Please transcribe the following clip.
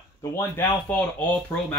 The one downfall to all Pro